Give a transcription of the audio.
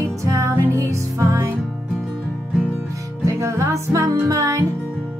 Town and he's fine. Think I lost my mind.